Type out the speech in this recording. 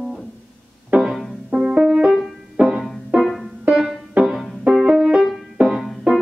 (no speech)